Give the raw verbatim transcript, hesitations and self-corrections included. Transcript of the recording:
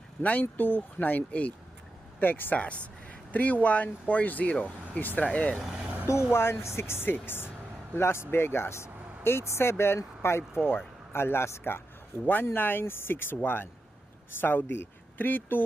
nine two nine eight, Texas three one four zero, Israel two one six six, Las Vegas eight seven five four, Alaska one nine six one, Saudi three two.